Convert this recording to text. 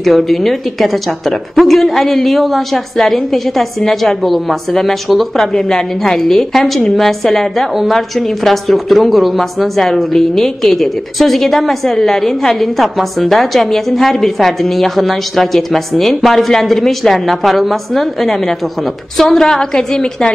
Gördüyünü diqqətə çatdırıb. Bu gün əlilliyi olan şəxslərin peşə təhsilinə cəlb olunması və məşğulluq problemlərinin həlli, həmçinin müəssisələrdə onlar üçün infrastrukturun qurulmasının zəruriliyini qeyd edib. Sözügedən məsələlərin həllini tapmasında cəmiyyətin hər bir fərdinin yaxından iştirak etməsinin, maarifləndirmə işlərinin aparılmasının önəminə toxunub. Sonra akademik.